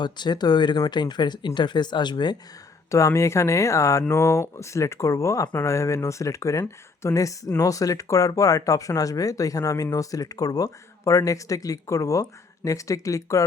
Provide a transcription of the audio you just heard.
হচ্ছে। তো এরকম একটা ইন্টারফেস আসবে। তো আমি এখানে নো সিলেক্ট করব, আপনারা এভাবে নো সিলেক্ট করেন। তো next no select করার পর আরেকটা অপশন আসবে, তো এখানে আমি নো সিলেক্ট করব। পরে নেক্সটে ক্লিক করব। নেক্সটে ক্লিক করার